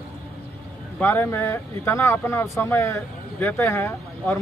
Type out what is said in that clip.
बारे में इतना अपना समय देते हैं और।